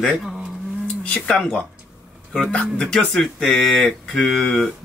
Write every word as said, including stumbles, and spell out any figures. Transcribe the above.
식감과 그리고 딱 느꼈을 때 그.